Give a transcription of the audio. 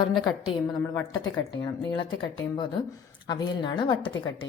Cut ചെയ്യുമ്പോൾ നമ്മൾ വട്ടത്തിൽ കട്ട് ചെയ്യണം. നീളത്തിൽ കട്ട് ചെയ്യുമ്പോൾ അത് അവിയലിനാണ്, വട്ടത്തിൽ കട്ട് ചെയ്യുന്നത്.